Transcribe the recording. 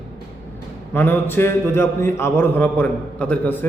মানে হচ্ছে যদি আপনি আবারও ধরা পড়েন তাদের কাছে।